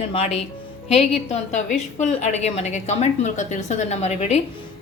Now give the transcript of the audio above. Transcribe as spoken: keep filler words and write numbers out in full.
ಮಾಡಿ ಹೇಗಿತ್ತು ಅಂತ ವಿಶ್ಫುಲ್ ಅಡುಗೆ ಮನೆಗೆ ಕಮೆಂಟ್ ಮೂಲಕ ತಿಳಿಸೋದನ್ನು ಮರಿಬೇಡಿ.